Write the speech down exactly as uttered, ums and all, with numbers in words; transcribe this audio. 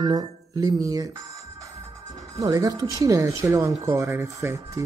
Le mie. No, le cartuccine ce le ho ancora in effetti.